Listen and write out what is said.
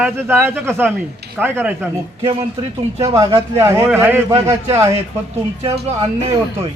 जायचं कसं आम्ही? काय करायचं आम्ही? मुख्यमंत्री तुमच्या भागातले आहेत, या होय, आहेत. विभागाचे आहेत, पण तुमच्या जो अन्याय होतोय.